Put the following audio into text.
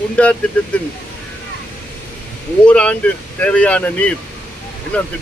குண்டாறு திட்டத்தின் ஓராண்டு தேவையான நீர் இன்னும்.